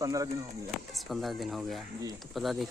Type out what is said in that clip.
15 दिन हो गया। 10-15 दिन हो गया। जी। तो पदाधिकारी।